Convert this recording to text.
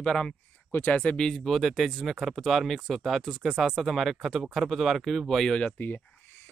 बार हम कुछ ऐसे बीज बो देते हैं जिसमें खरपतवार मिक्स होता है, तो उसके साथ साथ हमारे खरपतवार की भी बुआई हो जाती है।